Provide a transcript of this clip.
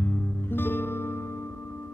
(no speech)